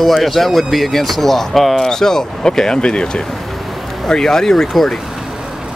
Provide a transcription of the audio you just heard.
Otherwise, that would be against the law. So, okay, I'm videotaping. Are you audio recording?